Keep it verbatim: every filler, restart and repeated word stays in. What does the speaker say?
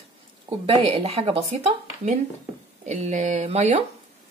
كوباية الا حاجة بسيطة من المية.